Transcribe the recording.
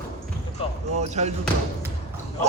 됐다. 어, 잘 줬다.